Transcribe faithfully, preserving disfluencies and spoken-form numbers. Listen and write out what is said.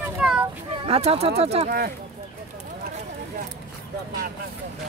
Acha, acha, acha, acha.